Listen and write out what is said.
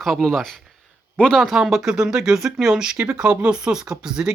kablolar. Buradan tam bakıldığında gözükmüyormuş gibi kablosuz kapı zili.